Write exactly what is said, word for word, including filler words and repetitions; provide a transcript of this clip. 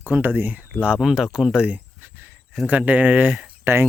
ఉంటుంది, లాభం తక్కువ ఉంటుంది. ఎందుకంటే టైం.